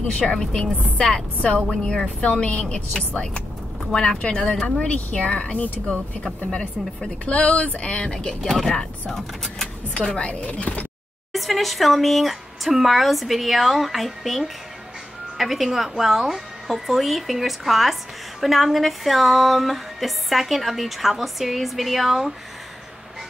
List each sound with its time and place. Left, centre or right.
0.0 s a woman's voice: left
2.1 s speech: left
3.9 s a woman's voice: centre
8.5 s speech: centre
9.9 s speech: left
10.3 s speech: left
11.3 s speech: centre